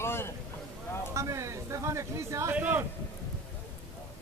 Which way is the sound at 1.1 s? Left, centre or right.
Right.